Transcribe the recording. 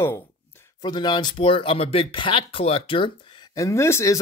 For the non-sport, I'm a big pack collector, and this is